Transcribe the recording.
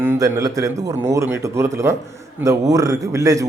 இந்த நிலத்துலேருந்து ஒரு 100 மீட்டர் தூரத்தில் தான் இந்த ஊர் இருக்குது, வில்லேஜ்.